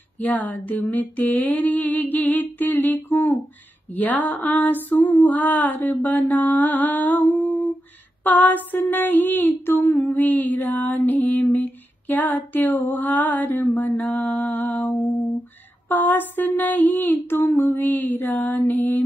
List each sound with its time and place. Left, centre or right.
0.2 s humming: left